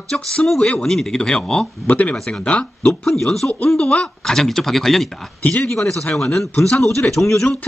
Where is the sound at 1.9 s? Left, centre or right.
Left.